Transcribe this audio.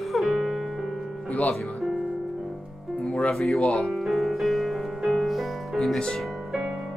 We love you, man. And wherever you are, we miss you.